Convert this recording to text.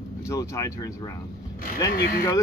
Until the tide turns around. Then you can go